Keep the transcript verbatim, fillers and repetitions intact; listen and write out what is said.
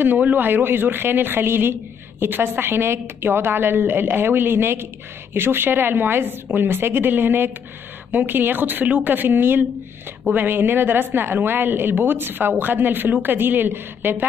نقول له هيروح يزور خان الخليلي، يتفسح هناك، يقعد على القهاوي اللي هناك، يشوف شارع المعز والمساجد اللي هناك. ممكن ياخد فلوكة في النيل، وبما اننا درسنا أنواع ال boats وخدنا الفلوكة دي لل.